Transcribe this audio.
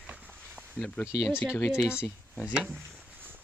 Il a bloqué, il y a une sécurité ici. Vas-y.